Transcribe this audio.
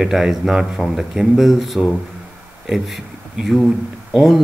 Data is not from the Kimball, so if you only